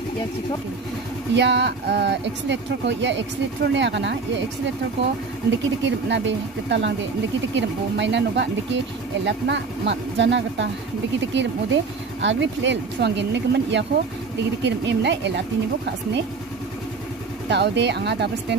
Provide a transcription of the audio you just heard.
Ia chiko, ia accelerator-ko, ia accelerator ine agana, ia accelerator-ko indike dike rim·nabe gitalrangde, indike dike rim·bo, mainanoba indike el·atna man·jana gita, indike dike rim·ode, agre pil·e el·tuanggen, unigimin iako indike dike rim·emna el·ate nibo ka·sine. Da·ode anga double stand.